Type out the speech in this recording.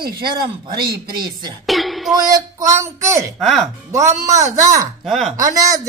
શરમ ભરી પ્રી છે. તું એક કામ કર, ગામમાં જા અને.